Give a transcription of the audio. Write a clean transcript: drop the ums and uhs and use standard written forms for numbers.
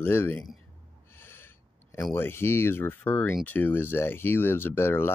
Living. And what he is referring to is that he lives a better life.